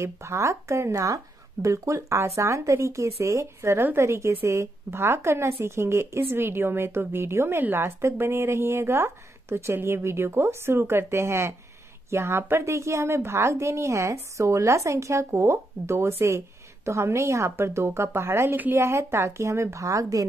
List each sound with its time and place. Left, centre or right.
0.0 s speech: right